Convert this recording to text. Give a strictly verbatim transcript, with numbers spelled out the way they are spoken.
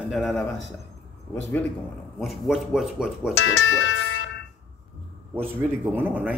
What's really going on? What's, what's, what's, what's, what's, what's, what's, what's really going on, right?